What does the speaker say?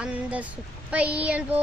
அந்த சுப்பையன்.